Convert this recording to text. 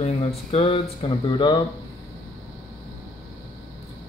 Screen looks good. It's gonna boot up.